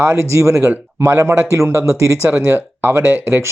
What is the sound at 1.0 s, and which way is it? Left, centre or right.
Speech, right.